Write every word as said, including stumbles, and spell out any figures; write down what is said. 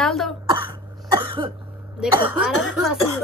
डाल दो। देखो आ रहा ना खांसी।